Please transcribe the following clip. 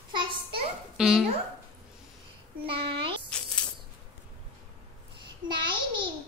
First నేను 9 9.